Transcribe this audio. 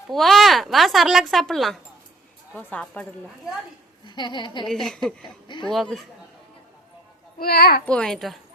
பூவா வா, சரலாக்கு சாப்பிடலாம். போ, சாப்பாடு இல்லை. பூவாக்கு பூ வாங்கிட்டு வா.